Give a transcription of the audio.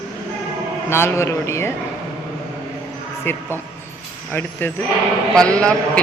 நால்வருடைய சிற்பம். அடுத்தது பல்லா.